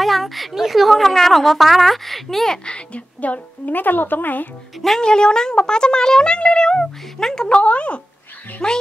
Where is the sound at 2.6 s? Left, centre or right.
Left.